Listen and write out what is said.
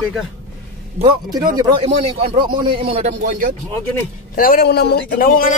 Bro, tinuod ni bro, imo ni kuan bro, mo ni imo nadamguan gyud. Mao gini. Tanawa na mo na mo, tanawa nga.